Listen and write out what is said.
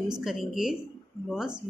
Use करेंगे, was.